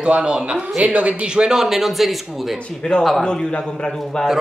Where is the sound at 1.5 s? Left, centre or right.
Centre.